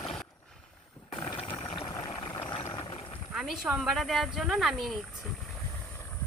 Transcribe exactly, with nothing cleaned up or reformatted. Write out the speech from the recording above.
আমি সম্বারা দেওয়ার জন্য নামিয়ে নিচ্ছি।